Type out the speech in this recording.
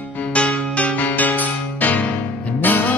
And now.